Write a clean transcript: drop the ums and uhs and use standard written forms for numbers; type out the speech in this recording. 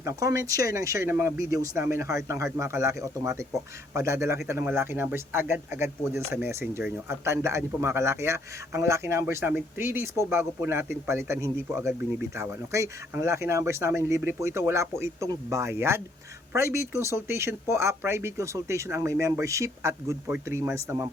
Ng comment, share ng share ng mga videos namin, heart ng heart mga kalaki, automatic po. Padadala kita ng mga lucky numbers agad-agad po dyan sa messenger nyo. At tandaan niyo po mga kalaki ha, ang lucky numbers namin 3 days po bago po natin palitan, hindi po agad binibitawan. Okay? Ang lucky numbers namin libre po ito, wala po itong bayad. Private consultation po, private consultation ang may membership at good for 3 months naman.